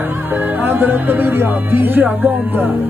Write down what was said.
And let the video DJ Wonder.